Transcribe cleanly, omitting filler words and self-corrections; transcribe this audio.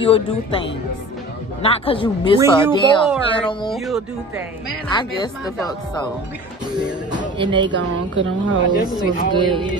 You'll do things. Not because you miss a damn animal. You'll do things. Man, I guess the fuck so. And they gone, cause them hoes was good.